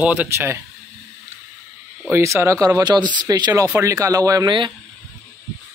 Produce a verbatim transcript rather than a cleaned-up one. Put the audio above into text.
बहुत अच्छा है। और ये सारा करवा चौथ स्पेशल ऑफर निकाला हुआ है हमने।